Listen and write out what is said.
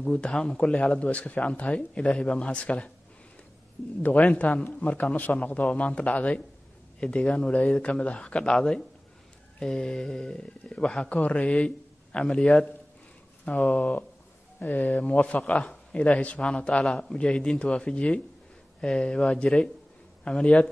Guud ahaan kolley xaaladdu waa iska fiican tahay, Ilaahay baa mahad iska leh. Duqeyntan markaan usoo noqdo oo maanta dhacday ee deegaan walaayada ka mid ah ka dhacday, waxaa ka horeeyey camaliyaad oo muwafaq ah, Ilaahay subxaana wa tacaala mujaahidiinta waafajiyey baa jiray camaliyaad.